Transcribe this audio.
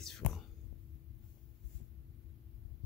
Peaceful.